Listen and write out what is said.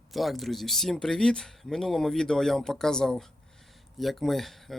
Так, друзі, всім привіт! В минулому відео я вам показав, як ми